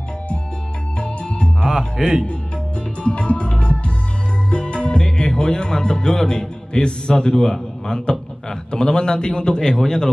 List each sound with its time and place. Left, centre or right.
0.9 s music: left
1.7 s speech: centre
3.0 s music: left
5.0 s a man's voice: centre